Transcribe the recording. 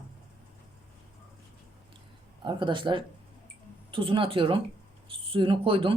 Arkadaşlar tuzunu atıyorum. Suyunu koydum.